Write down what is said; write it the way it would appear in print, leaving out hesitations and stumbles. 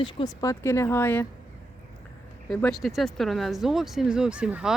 Спадки лягає. Ви бачите, ця сторона зовсім зовсім гарна.